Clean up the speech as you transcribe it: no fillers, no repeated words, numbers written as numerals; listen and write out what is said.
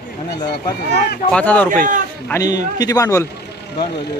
आणायला 5,000. 5,000 रुपये. आणि किती भांडवल? भांडवल.